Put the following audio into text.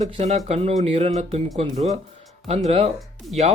ಕ್ಷಣ ಕಣ್ಣು ನೀರನ್ನು ತುಂಬಿಕೊಂಡ್ರು. ಅಂದ್ರೆ ಯಾವ.